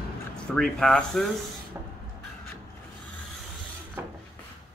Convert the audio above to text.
Three passes.